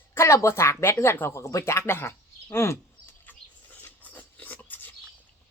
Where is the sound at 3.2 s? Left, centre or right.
Left.